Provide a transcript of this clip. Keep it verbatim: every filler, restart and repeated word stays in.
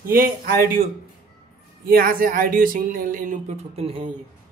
ये ऑडियो, ये यहाँ से audio signal input होते हैं ये।